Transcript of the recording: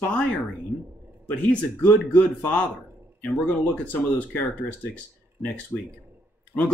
Inspiring, but he's a good, good father. And we're going to look at some of those characteristics next week.